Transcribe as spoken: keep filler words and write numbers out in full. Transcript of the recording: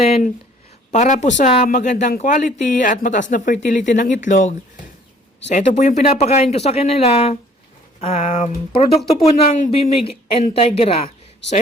Para po sa magandang quality at mataas na fertility ng itlog. So ito po yung pinapakain ko sa kanila. Um, produkto po ng Bimig Integra. So.